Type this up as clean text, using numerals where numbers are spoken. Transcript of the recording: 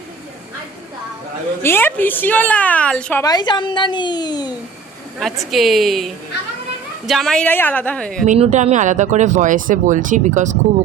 এ PCO লাল, সবাই জামদানি আজকে, জামাইরাই আলাদা হয়ে গেছে। মেনুটা আমি আলাদা করে ভয়েসে বলছি because খুব।